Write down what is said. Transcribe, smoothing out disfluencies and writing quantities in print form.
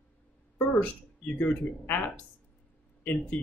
First, you go to Apps and Features.